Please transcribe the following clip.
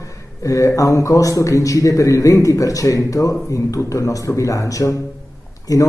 Ha un costo che incide per il 20% in tutto il nostro bilancio.